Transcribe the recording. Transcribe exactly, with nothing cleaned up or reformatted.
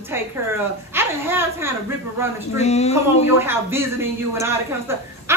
Take care of. I didn't have time to rip and run the street, mm-hmm. come over your house visiting you and all that kind of stuff.